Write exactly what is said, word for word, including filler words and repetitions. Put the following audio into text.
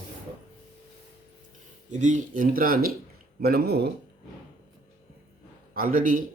ఇది యంత్రాన్ని మనము ఆల్రెడీ.